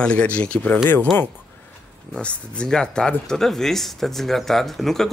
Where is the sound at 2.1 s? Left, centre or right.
Centre.